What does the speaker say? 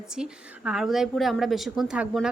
আর উদয়পুরে আমরা বেশিক্ষণ থাকবো না।